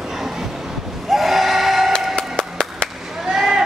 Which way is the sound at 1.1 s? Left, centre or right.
Centre.